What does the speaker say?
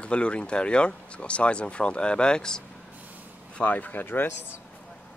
Velour interior, it's got sides and front airbags, 5 headrests.